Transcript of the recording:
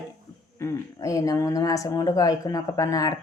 പിന്നെ 3 മാസം കൊണ്ട് കായ്ക്കും എന്നൊക്കെ പറഞ്ഞാൽ.